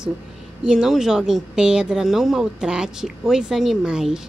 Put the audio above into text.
E não joguem pedra, não maltrate os animais.